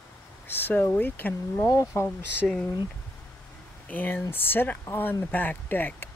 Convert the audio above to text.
So we can roll home soon and sit on the back deck.